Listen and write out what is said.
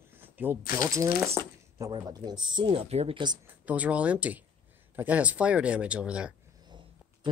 The old built-ins. Not worried about being seen up here because those are all empty. In fact, that has fire damage over there.